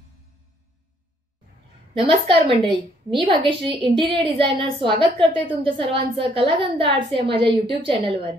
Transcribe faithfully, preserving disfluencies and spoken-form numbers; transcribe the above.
नमस्कार मंडळी, मी Bhagyashree interior designer स्वागत करते तुमच्या सर्वांचं कलागंध आर्ट्स या माझ्या युट्यूब चॅनलवर.